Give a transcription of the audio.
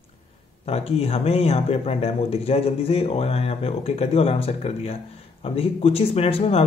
ताकि हमें यहाँ पे अपना डेमो दिख जाए जल्दी से। और यहाँ पे ओके कर दिया, अलार्म सेट कर दिया। अब देखिए कुछ ही मिनट्स में मैं।